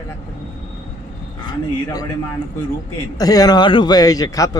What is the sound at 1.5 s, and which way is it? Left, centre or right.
Speech, centre.